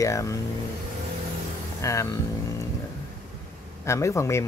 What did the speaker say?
Mấy phần mềm.